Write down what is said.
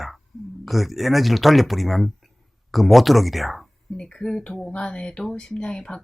그 에너지를 돌려버리면 그 못 들어오게 돼요. 근데 그 동안에도 심장이